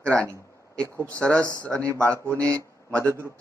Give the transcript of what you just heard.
ફકરાની એ ખૂબ સરસ અને બાળકોને મદદરૂપ.